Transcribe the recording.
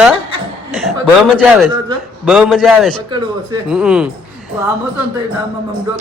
બહુ મજા આવે છે, બહુ મજા આવે છે. પકડવો છે. આમ હતો ને તો આમ આમ.